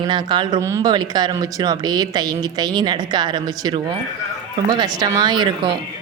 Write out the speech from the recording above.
கால் ரொம்ப வலிக்க ஆரம்பிச்சிரும். அப்படியே தயங்கி தயங்கி நடக்க ஆரம்பிச்சிருவோம். ரொம்ப கஷ்டமாக இருக்கும்.